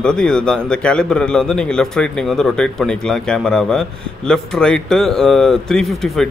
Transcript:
இதுதான். இந்த கேலிபரரில் வந்து நீங்கள் லெஃப்ட் ரைட் நீங்கள் வந்து ரொட்டேட் பண்ணிக்கலாம் கேமராவை. Left right 355.